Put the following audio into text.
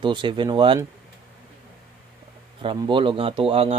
271 Rumble og ang atoa nga.